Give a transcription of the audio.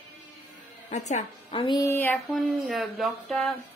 আচ্ছা, আমি এখন ব্লগটা